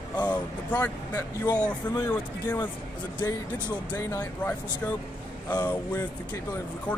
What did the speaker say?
The product that you all are familiar with to begin with is a digital day-night rifle scope with the capability of recording.